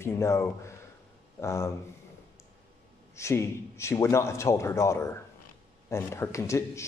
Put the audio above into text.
You know, she would not have told her daughter, and her